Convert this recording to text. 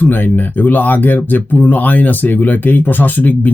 আইন না, এগুলো আগের যে পুরনো আইন আছে এগুলাকেই প্রশাসনিক।